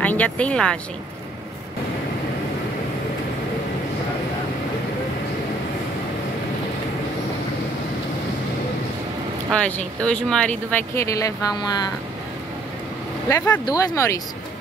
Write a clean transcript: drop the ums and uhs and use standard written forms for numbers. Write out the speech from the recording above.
Ainda tem lá, gente. Ó, gente, hoje o marido vai querer levar uma... Leva duas, Maurício.